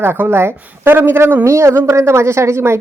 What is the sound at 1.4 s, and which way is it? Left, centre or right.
Speech, right.